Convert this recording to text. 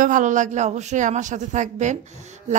ভালো লাগলে অবশ্যই আমার সাথে থাকবেন।